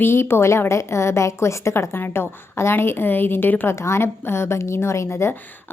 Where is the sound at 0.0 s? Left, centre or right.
Left.